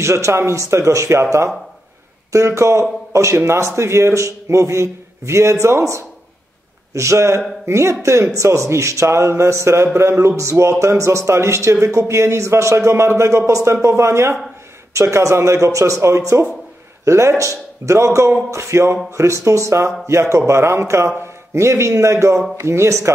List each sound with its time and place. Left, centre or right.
0.0 s a man's voice: right
2.3 s a man's voice: right
13.5 s speech: right
13.8 s a man's voice: right